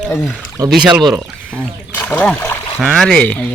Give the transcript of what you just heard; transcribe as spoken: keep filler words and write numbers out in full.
ও বিশাল বড়। হ্যাঁ রে।